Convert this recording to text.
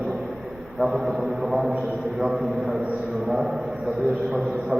Raport opublikowany przez European Health Journal wskazuje, że choć skala